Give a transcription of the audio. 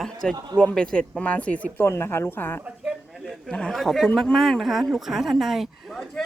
จะรวมเบ็ดเสร็จประมาณ 40 ต้นนะคะ ลูกค้า นะคะ ขอบคุณมากๆนะคะ ลูกค้าท่านใด